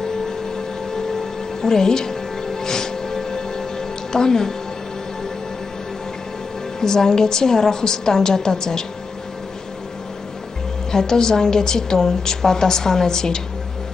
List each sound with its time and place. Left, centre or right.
0.9 s music: centre
6.8 s a woman's voice: centre
10.9 s a woman's voice: centre